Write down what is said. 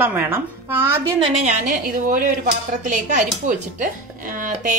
വേണം. ആദ്യം തന്നെ ഞാൻ ഇതുപോലെ ഒരു പാത്രത്തിലേക്ക് അരിപ്പ് വെച്ചിട്ട്.